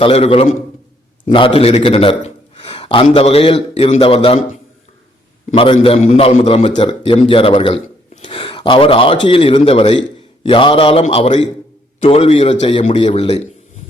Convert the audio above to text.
தலைவர்களும் நாட்டில் இருக்கின்றனர். அந்த வகையில் இருந்தவர்தான் மறைந்த முன்னாள் முதலமைச்சர் எம்ஜிஆர் அவர்கள். அவர் ஆட்சியில் இருந்தவரை யாராலும் அவரை தோல்வியுறச் செய்ய முடியவில்லை.